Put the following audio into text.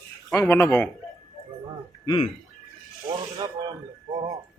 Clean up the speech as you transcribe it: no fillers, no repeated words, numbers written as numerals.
வாங்க, பண்ண போவோம். ம். போகிறதுனா போக முடியாது, போகிறோம்.